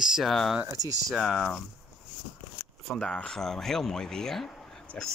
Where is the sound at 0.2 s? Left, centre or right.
Centre.